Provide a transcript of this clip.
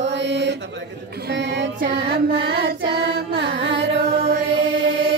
मैं छम छम रोए।